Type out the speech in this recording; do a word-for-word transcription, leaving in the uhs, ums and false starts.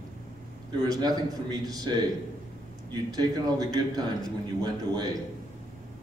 There was nothing for me to say. You'd taken all the good times when you went away.